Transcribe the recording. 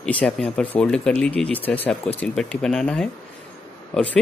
इसे आप यहाँ पर फोल्ड कर लीजिए जिस तरह से आपको आस्तीन पट्टी बनाना है और फिर।